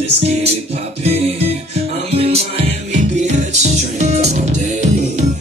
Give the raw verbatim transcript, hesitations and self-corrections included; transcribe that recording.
Let's get it poppin'. I'm in Miami, bitch. Drink all day.